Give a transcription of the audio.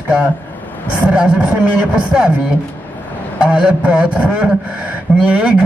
Straży przy mnie nie postawi. Ale potwór nie.